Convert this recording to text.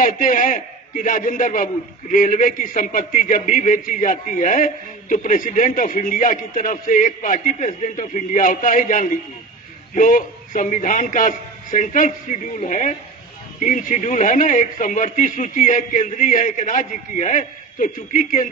कहते हैं कि राजेंद्र बाबू, रेलवे की संपत्ति जब भी बेची जाती है तो प्रेसिडेंट ऑफ इंडिया की तरफ से एक party president of India होता है, जान लीजिए। जो संविधान का सेंट्रल शेड्यूल है, 3 शेड्यूल है ना, एक समवर्ती सूची है, केंद्रीय है, एक राज्य की है। तो चूंकि केंद्रीय।